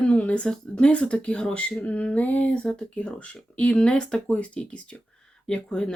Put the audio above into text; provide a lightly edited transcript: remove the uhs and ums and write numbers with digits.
Ну, не за такі гроші, не за такі гроші. І не з такою стійкістю, якою.